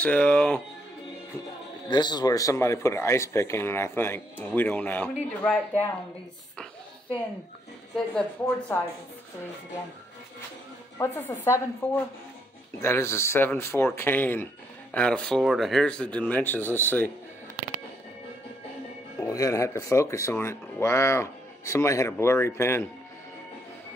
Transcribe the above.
So this is where somebody put an ice pick in it, I think. We don't know. We need to write down these fin, the board sizes for these again. What's this, a 7'4"? That is a 7'4" cane out of Florida. Here's the dimensions. Let's see. We're going to have to focus on it. Wow. Somebody had a blurry pen.